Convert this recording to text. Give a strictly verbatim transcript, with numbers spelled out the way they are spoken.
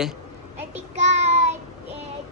Tikka.